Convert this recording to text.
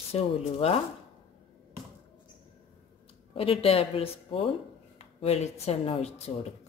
ഉലുവ, 1 table spoon വെളിച്ചെണ്ണ ഒഴിച്ചു കൊടുക്കുക.